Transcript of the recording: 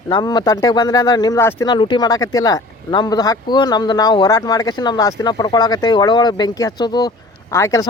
ನಮ್ಮ ತಂಟೆಗೆ ಬಂದರೆ ಅಂದ್ರೆ ನಿಮ್ದು ಆಸ್ತಿನ ಲೂಟಿ ಮಾಡಾಕತ್ತಿಲ್ಲ. ನಮ್ಮದು ಹಕ್ಕು ನಮ್ದು, ನಾವು ಹೋರಾಟ ಮಾಡ್ಕೇಸಿ ನಮ್ದು ಆಸ್ತಿನ ಪಡ್ಕೊಳಕತ್ತೀವಿ. ಒಳಗೊಳಗೆ ಬೆಂಕಿ ಹಚ್ಚೋದು ಆ ಕೆಲಸ.